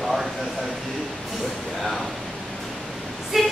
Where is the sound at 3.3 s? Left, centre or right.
Centre.